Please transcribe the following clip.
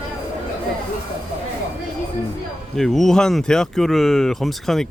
이 우한 대학교를 검색하니까.